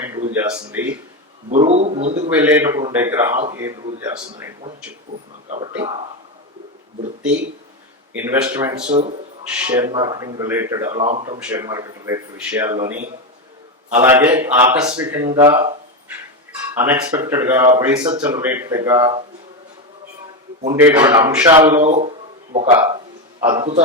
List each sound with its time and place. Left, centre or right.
0.8 s a man's voice: centre
1.5 s a man's voice: centre
2.3 s speech: centre
7.2 s a man's voice: centre
8.9 s speech: centre
9.6 s speech: centre
11.3 s a man's voice: centre
20.8 s speech: centre
21.8 s a man's voice: centre
23.4 s a man's voice: centre